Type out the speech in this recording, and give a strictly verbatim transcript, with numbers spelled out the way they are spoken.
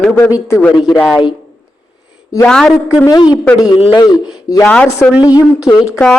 அனுபவித்து வருகிறாய். யாருக்குமே இப்படி இல்லை, யார் சொல்லியும் கேட்கா.